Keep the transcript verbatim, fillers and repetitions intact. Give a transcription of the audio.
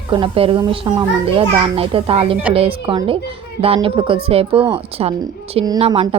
పెరుగు మిశ్రమం ఉందిగా, దాన్ని అయితే తాలింపులు వేసుకోండి. దాన్ని ఇప్పుడు కొద్దిసేపు చిన్న మంట.